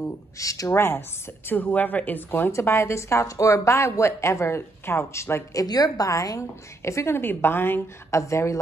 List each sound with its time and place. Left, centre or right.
0.4 s a woman's voice: left
0.7 s a woman's voice: left
1.5 s speech: left
2.5 s a woman's voice: left
5.6 s a woman's voice: left
8.2 s a woman's voice: left